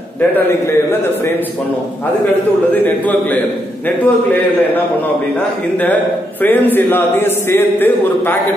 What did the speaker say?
Data link லேயர்ல இந்த frames பண்ணும். அதுக்கு அடுத்து உள்ளது network layer. Network லேயர்ல என்ன பண்ணும் அப்படின்னா இந்த ஃப்ரேம்ஸ் எல்லாத்தையும் சேர்த்து ஒரு பாக்கெட்.